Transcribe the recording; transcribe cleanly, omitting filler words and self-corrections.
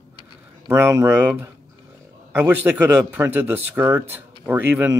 Brown robe. I wish they could have printed the skirt or even